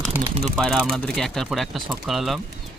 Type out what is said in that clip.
সুন্দর সুন্দর পায়রা আপনাদেরকে একটার পর একটা শখ করালাম।